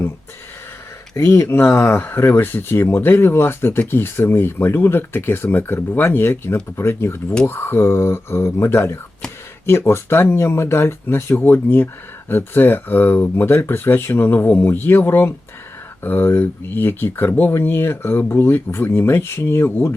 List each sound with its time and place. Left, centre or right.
1.1 s speech: left